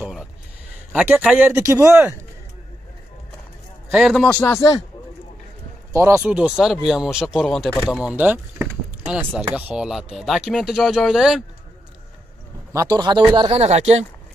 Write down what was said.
Holat. Aka, qayerdiki bu? Qayerda mashinasi? Qorasuv do'stlar, bu ham o'sha Qo'rg'ontepa tomonda. Ana sizlarga holati. Dokumenti joy-joyida. Motor ходовойлari qanaqa aka?